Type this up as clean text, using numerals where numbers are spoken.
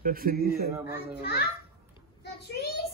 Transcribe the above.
That's a Nissan. Yeah, The trees.